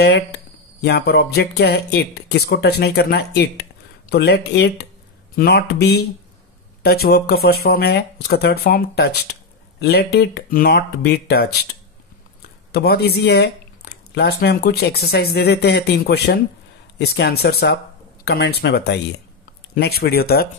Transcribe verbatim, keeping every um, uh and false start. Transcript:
Late, यहां पर object क्या है? इट। किसको टच नहीं करना? इट। तो let it not be, touch verb का फर्स्ट फॉर्म है, उसका third form touched. Let it not be touched. तो बहुत इजी है। लास्ट में हम कुछ एक्सरसाइज दे देते हैं, तीन क्वेश्चन, इसके आंसर्स आप कमेंट्स में बताइए। नेक्स्ट वीडियो तक।